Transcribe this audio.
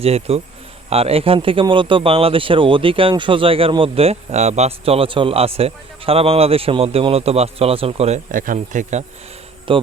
যেহেতু। আর এখান থেকে মূলত বাংলাদেশের অধিকাংশ জায়গার মধ্যে বাস চলাচল আছে, সারা বাংলাদেশের মধ্যে মূলত বাস চলাচল করে এখান থেকে। তো।